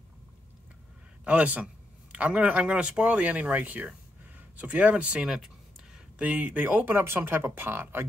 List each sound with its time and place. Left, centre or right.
1.2 s speech: right